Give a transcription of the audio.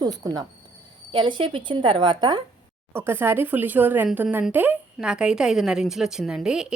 చూసుకుందాం. L shape ఇచ్చిన తర్వాత ఒకసారి ఫుల్ షోల్డర్ ఎంత ఉందంటే నాకైతే 5.5 ఇంచులు వచ్చిందండి.